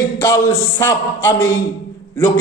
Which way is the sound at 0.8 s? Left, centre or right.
Centre.